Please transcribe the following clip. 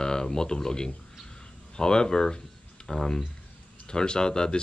motovlogging. However, turns out that this